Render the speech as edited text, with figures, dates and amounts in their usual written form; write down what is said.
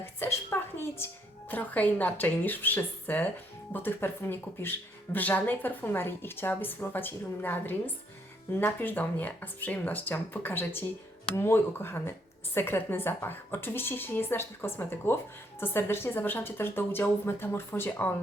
Chcesz pachnieć trochę inaczej niż wszyscy, bo tych perfum nie kupisz w żadnej perfumerii i chciałabyś spróbować Illumina Dreams, napisz do mnie, a z przyjemnością pokażę Ci mój ukochany, sekretny zapach. Oczywiście, jeśli nie znasz tych kosmetyków, to serdecznie zapraszam Cię też do udziału w Metamorfozie.